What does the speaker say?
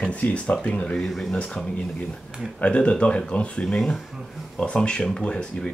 Can see it's starting already, redness coming in again. Either the dog has gone swimming or some shampoo has irritated.